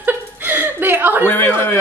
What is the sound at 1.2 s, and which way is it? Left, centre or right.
Speech, left.